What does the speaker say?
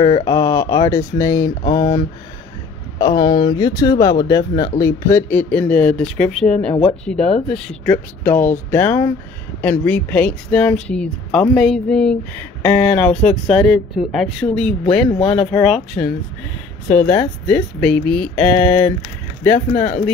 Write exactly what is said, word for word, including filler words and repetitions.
Uh, artist name on on YouTube. I will definitely put it in the description. And what she does is she strips dolls down and repaints them. She's amazing, and I was so excited to actually win one of her auctions. So that's this baby, and definitely.